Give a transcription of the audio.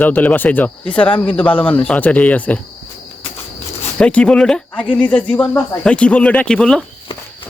যাও তাহলে বাসায় যাও। জি স্যার, আমি কিন্তু ভালো মানুষ। আচ্ছা ঠিক আছে। এই কি বললো এটা? আগে নিজের জীবন বাঁচাই। এই কি বললো এটা? কি বললো?